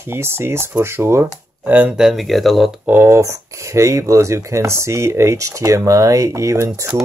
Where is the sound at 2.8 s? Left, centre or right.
Right.